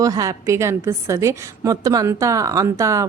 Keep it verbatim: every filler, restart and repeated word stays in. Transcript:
హ్యాపీగా అనిపిస్తుంది. మొత్తం అంతా అంతా.